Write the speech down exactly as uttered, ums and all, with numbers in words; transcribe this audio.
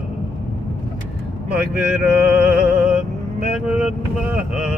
Magvirat Magvirat.